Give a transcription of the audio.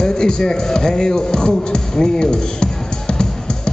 Het is echt heel goed nieuws.